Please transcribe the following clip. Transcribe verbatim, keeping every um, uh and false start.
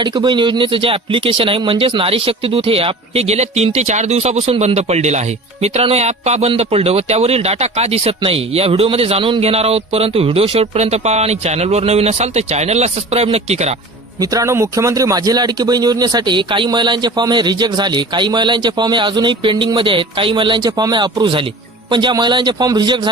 लाडकी बहीण योजनेचं जे ॲप्लिकेशन आहे, म्हणजेच नारी शक्ती दूत हे ॲप, हे गेल्या तीन ते चार दिवसापासून बंद पडलेलं आहे. मित्रांनो, हे ॲप का बंद पडलं व त्यावरील डाटा का दिसत नाही, या व्हिडिओमध्ये जाणून घेणार आहोत. परंतु व्हिडिओ शेवटपर्यंत पहा आणि चॅनलवर नवीन असाल तर चॅनलला सबस्क्राईब नक्की करा. मित्रांनो, मुख्यमंत्री माझी लाडकी बहीण योजनेसाठी काही महिलांचे फॉर्म हे रिजेक्ट झाले, काही महिलांचे फॉर्म हे अजूनही पेंडिंगमध्ये आहेत, काही महिलांचे फॉर्म हे अप्रूव्ह झाले. पण ज्या महिलांचे फॉर्म रिजेक्ट झाले.